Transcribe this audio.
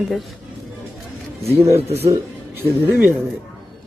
Zihin haritası işte dedim ya hani.